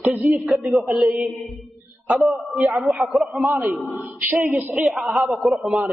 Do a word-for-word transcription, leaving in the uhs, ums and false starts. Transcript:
Tasyiif ka dhigo halleeyey, adoo yani waxaa kula xumaanayo shaygii saxiixa ahaaba kula xumaanaya.